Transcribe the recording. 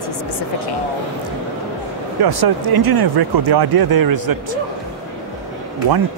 Specifically? Yeah, so the engineer of record, the idea there is that one